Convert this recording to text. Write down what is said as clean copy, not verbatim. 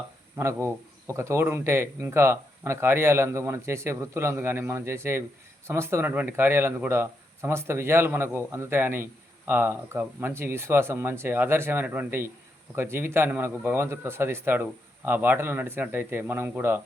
మనకు ఒక తోడు ఉంటే ఇంకా మన కార్యాలందు, మనం చేసే వృత్తులందు కానీ, మనం చేసే సమస్తమైనటువంటి కార్యాలందు కూడా సమస్త విజయాలు మనకు అందుతాయని ఆ ఒక మంచి విశ్వాసం, మంచి ఆదర్శమైనటువంటి ఒక జీవితాన్ని మనకు భగవంతుడు ప్రసాదిస్తాడు. ఆ బాటలో నడిచినట్టయితే మనం కూడా.